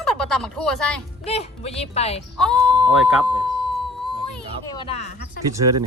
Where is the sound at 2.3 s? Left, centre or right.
Centre.